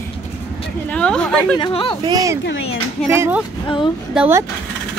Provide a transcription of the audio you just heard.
هنا اهو. هنا اهو. فين؟ كمان هنا اهو. اهو. دوت.